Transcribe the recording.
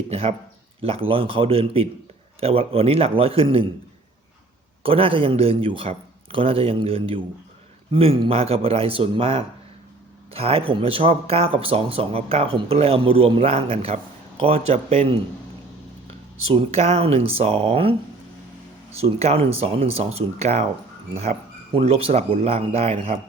นะครับ หลักร้อยของเขาเดินปิด แต่วันนี้หลักร้อยขึ้น1ก็น่าจะยังเดินอยู่ครับ ก็น่าจะยังเดินอยู่ 1 มากับอะไรส่วนมาก ท้ายผมจะชอบ 9 กับ 2 2 กับ 9 ผมก็เลยเอามารวมร่างกันครับ ก็จะเป็น 0912 0912 1209 นะครับ หุ้นลบสลับบนล่างได้นะครับ